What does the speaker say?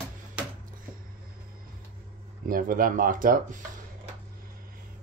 Now I've got that marked up.